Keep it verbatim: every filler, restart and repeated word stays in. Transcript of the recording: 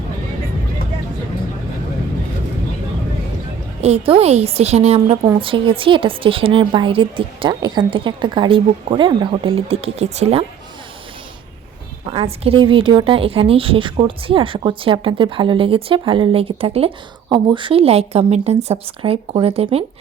এই তো এই স্টেশনে আমরা পৌঁছে গেছি। এটা স্টেশনের বাইরের দিকটা। এখান থেকে একটা গাড়ি বুক করে আমরা হোটেলের দিকে গেছিলাম। আজকের এই ভিডিওটা এখানেই শেষ করছি। আশা করছি আপনাদের ভালো লেগেছে। ভালো লেগে থাকলে অবশ্যই like, comment and subscribe করে দেবেন।